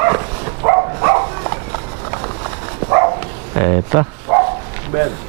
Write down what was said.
Eto.